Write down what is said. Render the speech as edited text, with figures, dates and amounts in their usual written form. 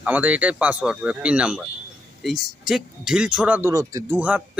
আমাদের এটাই password, pin number. এই ঠিক ঢিল ছোড়া দূরত্বে দু হাত।